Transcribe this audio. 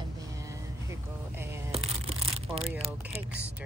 And then here go an Oreo cakester.